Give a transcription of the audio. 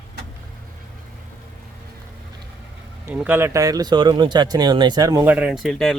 వెనకాల టైర్లు షోరూమ్ నుంచి వచ్చినాయి ఉన్నాయి సార్. ముంగట రెండు సీల్ టైర్లు.